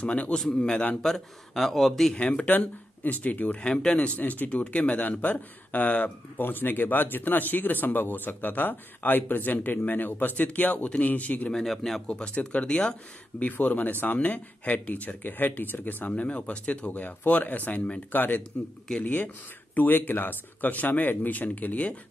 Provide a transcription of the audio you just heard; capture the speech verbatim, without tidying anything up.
माने उस मैदान पर, of the Hampton Institute, Hampton Institute के मैदान पर पहुंचने के बाद जितना शीघ्र संभव हो सकता था, I presented मैंने उपस्थित किया, उतनी ही शीघ्र मैंने अपने आप को उपस्थित कर दिया। बिफोर माने सामने, हेड टीचर के, हेड टीचर के सामने मैं उपस्थित हो गया। फॉर असाइनमेंट कार्य के लिए, to A class कक्षा में एडमिशन के लिए।